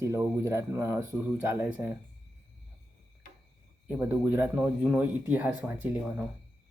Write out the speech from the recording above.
લઉં ગુજરાતમાં શું શું ચાલે છે એ બધું, ગુજરાતનો જૂનો ઇતિહાસ વાંચી લેવાનો.